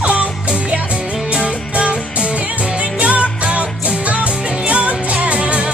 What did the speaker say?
Home, yes, and you're no, in and you're out, you're up and you're down.